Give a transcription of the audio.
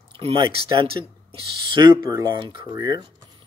Mike Stanton, super long career.